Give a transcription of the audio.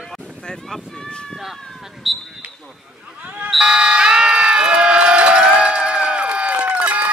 Pfeif ab, Mensch. Ja.